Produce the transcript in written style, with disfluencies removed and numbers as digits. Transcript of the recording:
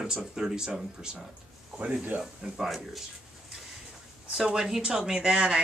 Of 37% Quite a dip. in 5 years. So when he told me that, I